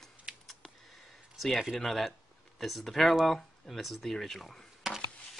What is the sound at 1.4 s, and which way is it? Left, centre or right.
Speech, centre.